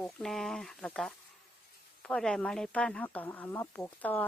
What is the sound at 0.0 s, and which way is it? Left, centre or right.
Speech, centre.